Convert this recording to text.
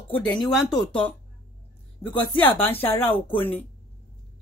Oko dẹ̀ ní wá ń tòótọ́, because tí àbá ń ṣara oko ni.